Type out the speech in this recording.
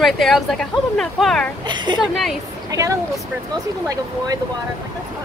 Right there, I was like, I hope I'm not far. It's so nice. I got a little spritz. Most people like avoid the water. I'm like, that's fine.